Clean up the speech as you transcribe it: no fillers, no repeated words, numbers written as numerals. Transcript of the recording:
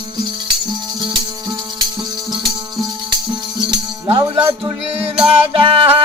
लावला तुझी लागा.